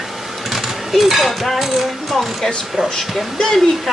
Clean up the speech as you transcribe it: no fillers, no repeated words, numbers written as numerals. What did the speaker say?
I dodaję mąkę z proszkiem. Delikatnie.